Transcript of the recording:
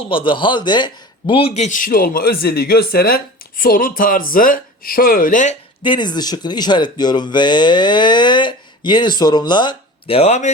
Olmadığı halde bu geçişli olma özelliği gösteren soru tarzı. Şöyle Denizli şıkkını işaretliyorum ve yeni sorumla devam ediyorum.